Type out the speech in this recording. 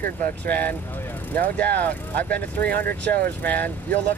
Record books, man. Oh, yeah. No doubt. I've been to 300 shows, man. You'll look.